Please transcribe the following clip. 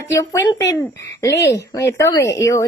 You pointed Lee, my Tommy, you.